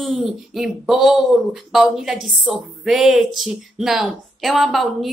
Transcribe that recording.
em bolo, baunilha de sorvete. Não, é uma baunilha.